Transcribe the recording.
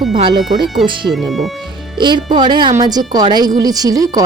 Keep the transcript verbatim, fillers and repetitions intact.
খুব ভালো করে কষিয়ে নেব। এরপরে আমার যে কড়াইগুলি ছিল।